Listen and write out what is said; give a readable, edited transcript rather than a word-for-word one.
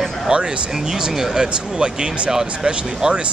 Artists, and using a tool like GameSalad especially, artists